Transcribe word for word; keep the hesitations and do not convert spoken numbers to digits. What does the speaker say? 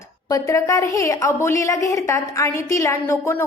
पत्रकार हे अबोलीला घेरतात आणि तिला नको नको.